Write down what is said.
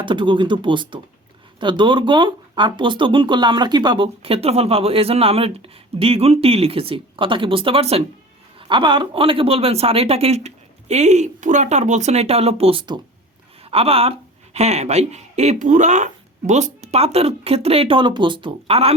এতটুকু কিন্তু প্রস্থ। তা দৈর্ঘ্য আর প্রস্থ গুণ করলে আমরা কি পাবো? ক্ষেত্রফল পাবো। এই জন্য আমরা ডি গুণ টি লিখেছি। কথা কি বুঝতে পারছেন? আবার অনেকে বলবেন স্যার এটাকে এই পুরাটার বলছেন এটা হলো প্রস্থ। আবার হ্যাঁ ভাই, এই পুরা পাতের ক্ষেত্রে এটা হলো প্রস্থ। আর আমি